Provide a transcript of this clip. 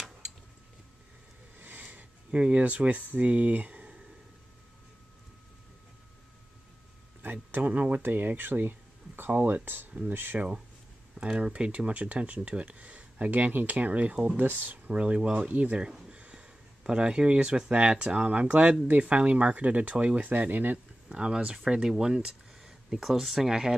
Here he is with the, I don't know what they actually call it in the show. I never paid too much attention to it. Again, he can't really hold this really well either. But here he is with that. I'm glad they finally marketed a toy with that in it. I was afraid they wouldn't. The closest thing I had